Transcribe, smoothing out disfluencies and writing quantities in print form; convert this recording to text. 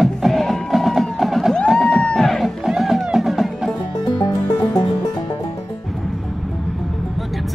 Look, it's